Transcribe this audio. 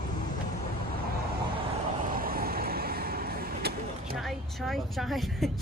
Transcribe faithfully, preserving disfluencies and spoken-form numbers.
Chai, chai, chai.